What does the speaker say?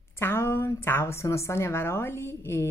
Ciao, ciao, sono Sonia Varoli e